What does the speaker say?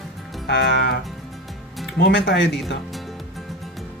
Moment tayo dito.